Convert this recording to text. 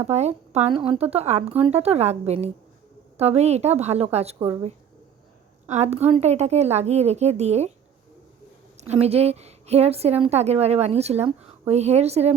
পান অন্তত আধ ঘন্টা তো রাখবেনই, তবেই এটা ভালো কাজ করবে। আধ ঘন্টা এটাকে লাগিয়ে রেখে দিয়ে আমি যে হেয়ার সিরামটা আগের বারে বানিয়েছিলাম, ওই হেয়ার সিরাম।